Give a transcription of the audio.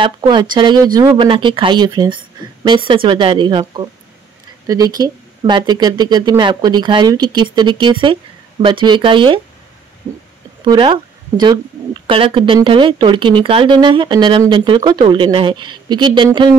आपको अच्छा लगे जरूर बना के खाइए फ्रेंड्स, मैं सच बता रही हूँ आपको। तो देखिए बातें करते करते मैं आपको दिखा रही हूँ कि किस तरीके से बथुए का ये पूरा जो कड़क डंठल है तोड़ के निकाल देना है और नरम डंठल को तोड़ लेना है, क्योंकि डंठल।